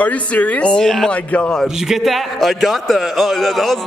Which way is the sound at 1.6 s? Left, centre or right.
Centre.